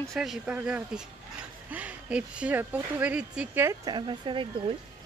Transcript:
Ça, j'ai pas regardé. Et puis, pour trouver l'étiquette, ah bah, ça va être drôle.